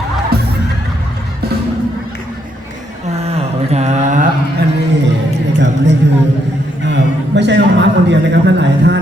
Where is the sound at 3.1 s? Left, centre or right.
Right.